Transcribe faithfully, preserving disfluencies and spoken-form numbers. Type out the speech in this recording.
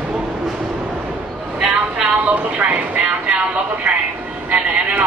Downtown local trains, downtown local trains, and the N N.